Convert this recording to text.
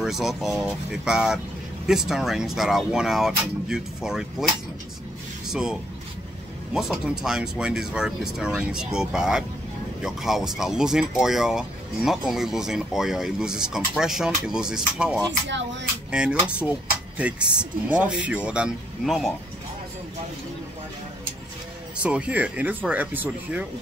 Result of a bad piston rings that are worn out and due for replacement. So most often times when these very piston rings go bad, your car will start losing oil. Not only losing oil, it loses compression, it loses power, and it also takes more fuel than normal. So here in this very episode here,